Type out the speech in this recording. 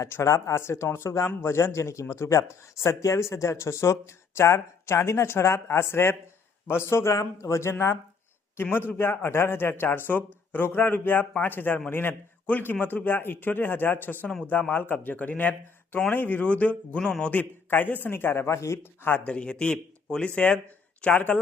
છડા આશરે 300 ગ્રામ વજન, જેની કિંમત રૂપિયા 27,600. ચાર ચાંદીના છડા આશરે 200 ગ્રામ વજનના, કિંમત રૂપિયા 18,400, રોકડા રૂપિયા 5,000 મળીને કુલ કિંમત રૂપિયા 78,600નો મુદ્દા માલ કબજે કરીને ત્રણેય વિરુદ્ધ ગુનો નોંધી કાયદેસરની કાર્યવાહી હાથ ધરી હતી. પોલીસે 4 કલાક.